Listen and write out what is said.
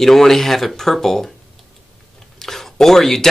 You don't want to have it purple. Or you